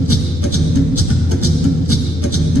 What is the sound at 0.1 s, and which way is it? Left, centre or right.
Music, left.